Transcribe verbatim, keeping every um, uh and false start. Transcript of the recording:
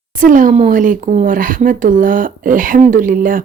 അസ്സലാമു അലൈക്കും വറഹ്മത്തുള്ളാഹി. അൽഹംദുലില്ലാ.